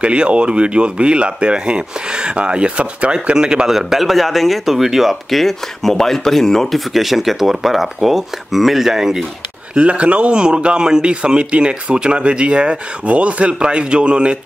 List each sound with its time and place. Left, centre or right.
0.0 s a man's voice: right
3.7 s speech: centre
6.9 s speech: centre
9.8 s a man's voice: right